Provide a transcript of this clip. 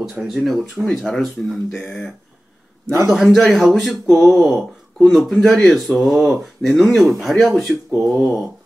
잘 지내고 충분히 잘할 수 있는데 나도 한 자리 하고 싶고 그 높은 자리에서 내 능력을 발휘하고 싶고.